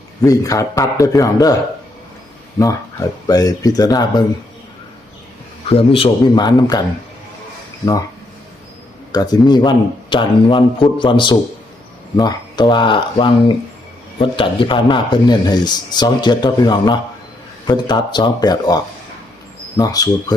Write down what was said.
วิ่งขาดปัดเด้อพี่น้องเด้อ เนาะ ให้ไปพิจารณาเบิ่ง เพื่อมีโชคมีหมานนำกันเนาะ ก็สิมีวันจันทร์ วันพุธ วันศุกร์เนาะ แต่ว่าวันจันทร์ที่ผ่านมาเพิ่นเน้นให้ 27 เนาะพี่น้องเนาะ เพิ่นตัด 28 ออกเนาะ สูตรเพิ่น